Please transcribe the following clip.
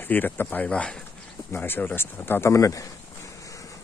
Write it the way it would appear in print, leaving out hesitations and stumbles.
Viidettä päivää naiseudesta. Tämä on tämmönen.